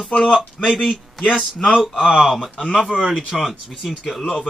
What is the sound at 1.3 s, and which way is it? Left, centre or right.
Speech, centre.